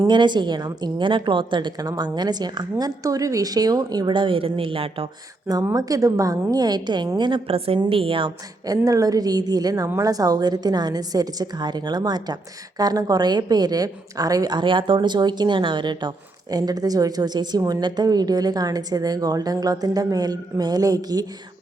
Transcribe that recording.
ഇങ്ങനെ ചെയ്യണം, ഇങ്ങനെ ക്ലോത്ത് എടുക്കണം, അങ്ങനെ ചെയ്യണം, അങ്ങനത്തെ ഒരു വിഷയവും ഇവിടെ വരുന്നില്ല കേട്ടോ. നമുക്കിത് ഭംഗിയായിട്ട് എങ്ങനെ പ്രസൻറ്റ് ചെയ്യാം എന്നുള്ളൊരു രീതിയിൽ നമ്മളെ സൗകര്യത്തിനനുസരിച്ച് കാര്യങ്ങൾ മാറ്റാം. കാരണം കുറേ പേര് അറിയാത്തതുകൊണ്ട് ചോദിക്കുന്നതാണ് അവർ കേട്ടോ. എന്റെ അടുത്ത് ചോദിച്ചു, ചേച്ചി മുന്നത്തെ വീഡിയോയിൽ കാണിച്ചത് ഗോൾഡൻ ക്ലോത്തിന്റെ മേലേക്ക്.